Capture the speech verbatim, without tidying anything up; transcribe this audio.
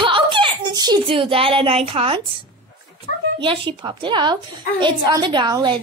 How can she do that and I can't? Okay. Yeah, she popped it out. It's Uh, yeah. on the ground. Let